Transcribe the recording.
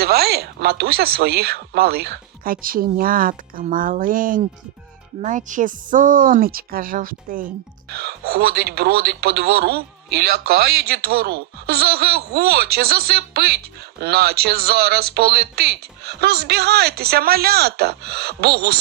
Називає матуся своїх малих. Каченятка маленькі, наче сонечка жовтенькі. Ходить, бродить по двору і лякає дітвору, загегоче, засипить, наче зараз полетить. Розбігайтеся, малята, бо.